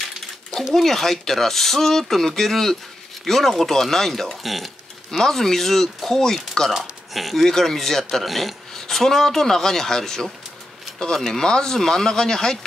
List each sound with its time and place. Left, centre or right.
0.7 s speech: centre
5.2 s speech: centre
6.8 s speech: centre
11.4 s speech: centre